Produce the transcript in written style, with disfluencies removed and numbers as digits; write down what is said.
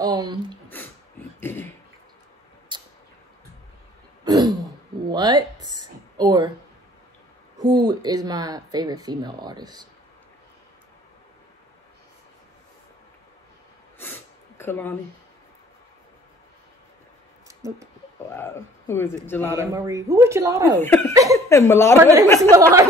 What or who is my favorite female artist? Kehlani. Nope. Wow. Who is it? Gelato. Marie. Who is Gelato? And Mulatto. Her name is Mulatto.